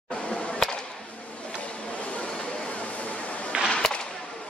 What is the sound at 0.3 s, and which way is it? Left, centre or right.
Whip, left.